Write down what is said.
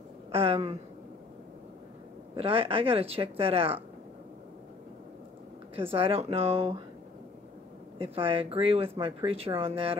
But I got to check that out, because I don't know if I agree with my preacher on that.